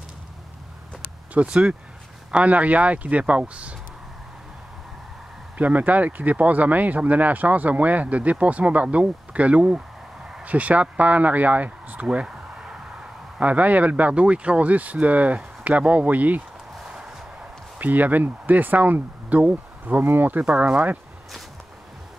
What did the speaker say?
Tu vois-tu? En arrière qui dépasse. Puis en même temps, qui dépasse de main, ça me donnait la chance, au moins, de dépasser mon bardeau pour que l'eau s'échappe par en arrière du toit. Avant, il y avait le bardeau écrasé sur le clabard, vous voyez. Puis il y avait une descente d'eau. Je vais vous montrer par en l'air.